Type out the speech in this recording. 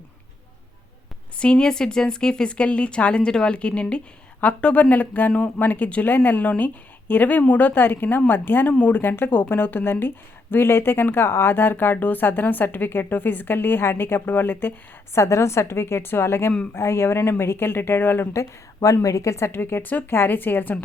Senior సిటిజన్స్కి, physically challenged వాళ్ళకి అండి October నెలకు గాను మనకి జూలై నెలలోని 23వ తారీఖున మధ్యాహ్నం 3 గంటలకు ఓపెన్ అవుతుందండి. వీలైతే కనుక ఆధార్ కార్డు, సదరం certificate, physically handicapped వాళ్ళైతే సదరం సర్టిఫికేట్స్, అలాగే ఎవరైనా మెడికల్ రిటైర్డ్ వాళ్ళు ఉంటే వాళ్ళు medical certificates carry చేయాల్సి ఉంటుంది.